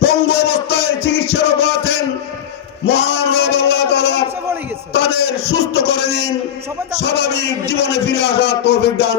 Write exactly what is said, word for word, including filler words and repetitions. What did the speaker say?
পঙ্গু অবস্থায় চিকিৎসারত আছেন, মহান রব আল্লাহ তাআলা তাদের সুস্থ করে দিন, স্বাভাবিক জীবনে ফিরে আসার তৌফিক দান।